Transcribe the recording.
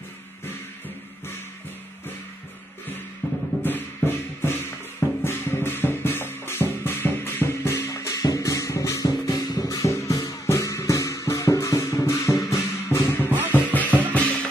(no speech)